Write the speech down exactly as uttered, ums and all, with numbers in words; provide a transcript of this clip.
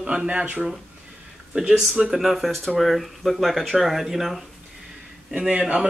Unnatural, but just slick enough as to where it looked like I tried, you know. And then I'm gonna